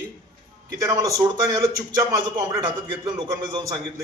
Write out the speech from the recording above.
की त्यांना मला सोडता नाही आलं. चुपचाप माझं पॉम्पलेट हातात घेतलं, लोकांमध्ये जाऊन सांगितलं.